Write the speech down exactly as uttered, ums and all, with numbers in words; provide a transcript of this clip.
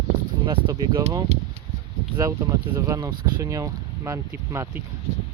Z dwunastobiegową, zautomatyzowaną skrzynią MAN TipMatic.